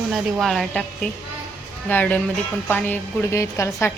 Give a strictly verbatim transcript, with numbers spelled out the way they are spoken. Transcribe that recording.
आधी वाळाय टाकते. गार्डनमध्ये पण पाणी गुडघ्या इतकाला साठ.